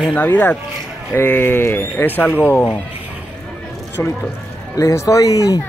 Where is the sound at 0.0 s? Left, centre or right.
Centre.